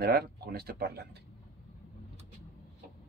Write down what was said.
Generar con este parlante.